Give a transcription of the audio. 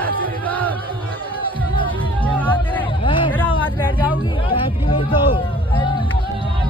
आवाज बैठ जाओगी। बैठ गई तो।